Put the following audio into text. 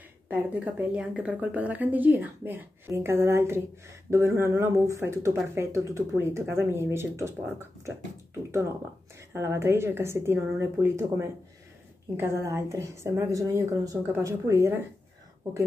Perdo i capelli anche per colpa della candeggina. Bene. In casa d'altri dove non hanno la muffa è tutto perfetto, tutto pulito. A casa mia invece è tutto sporco. Cioè, tutto no, ma la lavatrice, il cassettino non è pulito come in casa d'altri. Sembra che sono io che non sono capace a pulire o che